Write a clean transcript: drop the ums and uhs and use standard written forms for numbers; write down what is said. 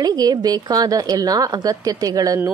ಬೇಕಾದ ಎಲ್ಲ ಅಗತ್ಯತೆಗಳನ್ನು.